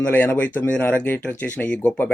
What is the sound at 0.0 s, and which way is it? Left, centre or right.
A man's voice, left.